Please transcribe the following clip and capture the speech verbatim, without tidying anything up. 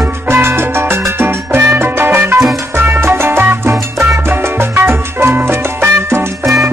(no speech)